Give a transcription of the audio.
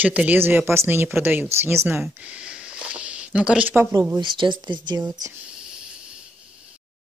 Что-то лезвия опасные не продаются, не знаю. Ну, короче, попробую сейчас это сделать.